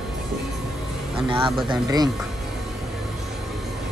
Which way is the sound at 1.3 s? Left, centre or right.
Centre.